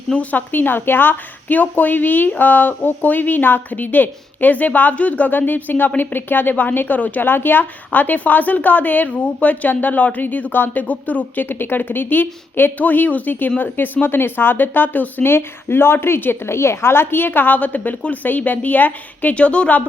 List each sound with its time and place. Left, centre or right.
0.1 s speech: left